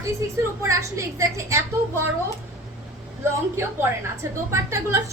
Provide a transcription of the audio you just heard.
46 এর উপর আসলে এক্স্যাক্টলি এত বড় লং কেউ পরে না। আচ্ছা, দোপাট্টাগুলো।